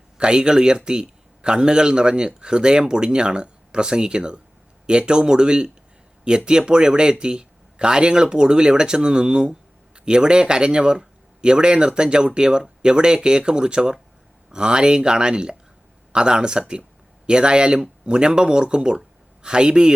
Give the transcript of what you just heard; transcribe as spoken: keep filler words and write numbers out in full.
കൈകൾ ഉയർത്തി കണ്ണുകൾ നിറഞ്ഞ് ഹൃദയം പൊടിഞ്ഞാണ് പ്രസംഗിക്കുന്നത്. ഏറ്റവും ഒടുവിൽ എത്തിയപ്പോഴെവിടെ എത്തി? കാര്യങ്ങളിപ്പോൾ ഒടുവിൽ എവിടെ ചെന്ന് നിന്നു? എവിടെ കരഞ്ഞവർ? എവിടെ നൃത്തം ചവിട്ടിയവർ? എവിടെ കേക്ക് മുറിച്ചവർ? ആരെയും കാണാനില്ല. അതാണ് സത്യം. ഏതായാലും മുനമ്പം ഓർക്കുമ്പോൾ ഹൈബി.